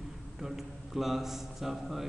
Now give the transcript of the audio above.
dot class Java.